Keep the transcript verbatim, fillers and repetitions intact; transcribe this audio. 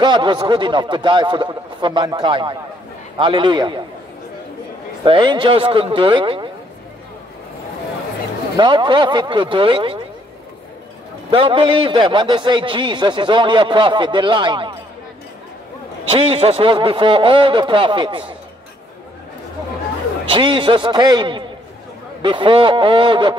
God was good enough to die for, the, for mankind. Hallelujah. The angels couldn't do it. No prophet could do it. Don't believe them when they say Jesus is only a prophet. They're lying. Jesus was before all the prophets. Jesus came before all the